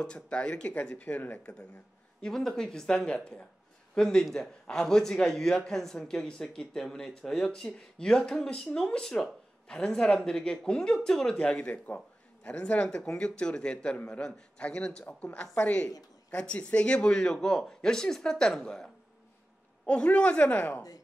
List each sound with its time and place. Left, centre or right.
0.0 s a man's voice: centre
2.2 s a man's voice: centre
19.9 s a woman's voice: centre